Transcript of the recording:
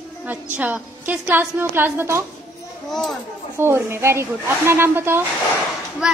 अच्छा, किस क्लास में हो? क्लास बताओ। 4। 4 में, वेरी गुड। अपना नाम बताओ।